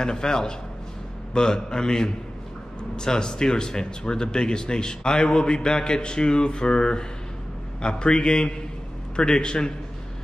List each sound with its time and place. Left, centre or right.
0.0 s speech: left